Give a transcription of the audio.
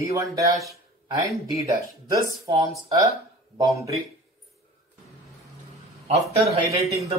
D1 dash and D dash. This forms a boundary. After highlighting the